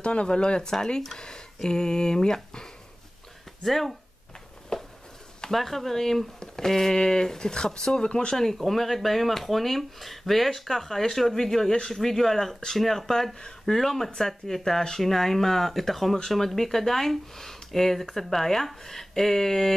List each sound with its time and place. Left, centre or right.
0.0 s speech: left
3.6 s speech: centre
4.7 s a sound: centre
5.5 s speech: centre; by 8.4 s left
8.4 s speech: centre